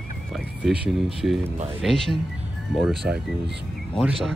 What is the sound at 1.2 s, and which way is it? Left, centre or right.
Speech, centre.